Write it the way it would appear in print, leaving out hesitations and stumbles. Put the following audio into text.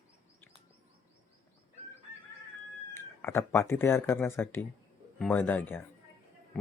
आता पाती तयार करण्यासाठी मैदा घ्या.